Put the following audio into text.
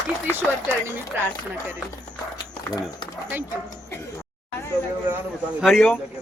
हीच ईश्वरचरणी मी प्रार्थना करेन. धन्यवाद. Thank you. Hariom.